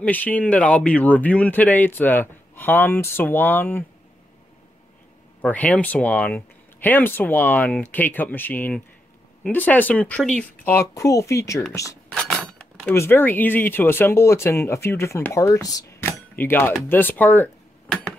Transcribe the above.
Machine that I'll be reviewing today, it's a Hamswan or Hamswan K-Cup machine. And this has some pretty cool features. It was very easy to assemble. It's in a few different parts. You got this part.